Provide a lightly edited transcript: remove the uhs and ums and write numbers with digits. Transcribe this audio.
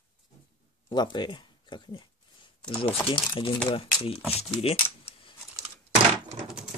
Лапы, как они? Жесткие. 1, 2, 3, 4.